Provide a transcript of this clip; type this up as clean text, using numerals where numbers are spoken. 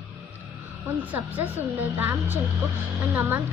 उन सबसे सुंदर रामचंद्र को मैं नमन।